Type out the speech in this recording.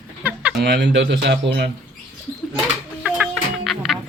Ang alin daw to sa hapunan.